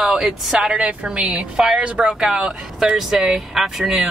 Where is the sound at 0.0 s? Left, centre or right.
Centre.